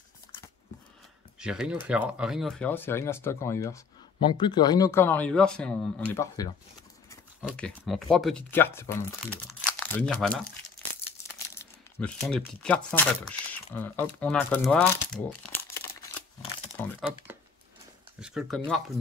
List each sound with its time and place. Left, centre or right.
1.4 s speech: centre
11.3 s speech: centre